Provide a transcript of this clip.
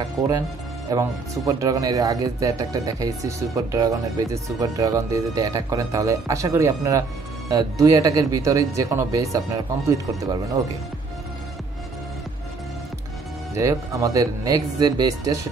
করেন এবং সুপার ড্রাগনের আগে যে অ্যাটাকটা দেখাইছি, সুপার ড্রাগনের বেজে সুপার ড্রাগন দিয়ে যদি অ্যাটাক করেন তাহলে আশা করি আপনারা দুই অ্যাটাকের ভিতরেই যে কোনো বেস আপনারা কমপ্লিট করতে পারবেন। ওকে, যাই হোক, আমাদের নেক্সট যে বেসটা।